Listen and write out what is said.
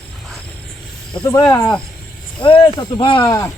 Satubha, A Satubha.